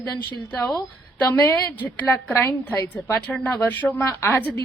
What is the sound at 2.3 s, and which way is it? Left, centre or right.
A woman's voice, left.